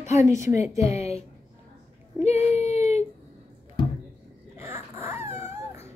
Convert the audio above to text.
Punishment day. Yay!